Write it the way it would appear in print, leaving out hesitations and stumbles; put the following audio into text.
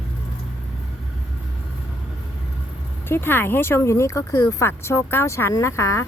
ที่ถ่ายให้ชมอยู่นี่ก็คือฝักโชค9ชั้นนะคะ